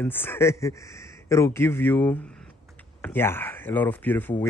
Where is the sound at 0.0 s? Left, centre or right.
Centre.